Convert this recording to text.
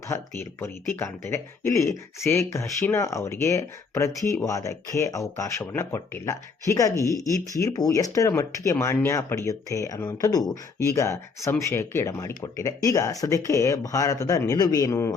ತೀರ್ಪು ರೀತಿ ಕಾಣ್ತಿದೆ. ಇಲ್ಲಿ ಶೇಖ್ ಹಸೀನಾ ಅವರಿಗೆ ಪ್ರತಿವಾದಕ್ಕೆ ಅವಕಾಶವನ್ನು ಕೊಟ್ಟಿಲ್ಲ. ಹೀಗಾಗಿ ಈ ತೀರ್ಪು ಎಷ್ಟರ ಮಟ್ಟಿಗೆ ಮಾನ್ಯ ಪಡೆಯುತ್ತೆ ಅನ್ನುವಂಥದ್ದು ಈಗ ಸಂಶಯಕ್ಕೆ ಎಡಮಾಡಿಕೊಟ್ಟಿದೆ. ಈಗ ಸದ್ಯಕ್ಕೆ ಭಾರತದ ನಿಲುವೇನು?